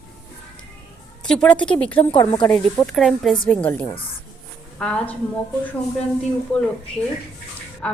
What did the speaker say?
Tripura থেকে Vikram কর্মকারের report, crime press, Bengal news. আজ মকর সংক্রান্তি উপলক্ষে।